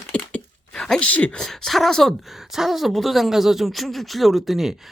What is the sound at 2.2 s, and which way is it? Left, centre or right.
Speech, centre.